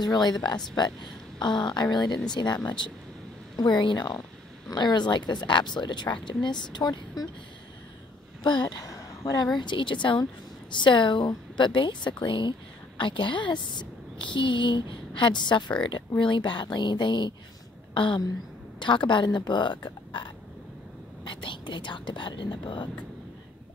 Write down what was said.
Really the best, but I really didn't see that much where, you know, there was like this absolute attractiveness toward him. But whatever, to each its own. So, but basically, I guess he had suffered really badly. They talk about in the book. I think they talked about it in the book.